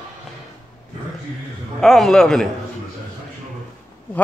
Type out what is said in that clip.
I'm loving it.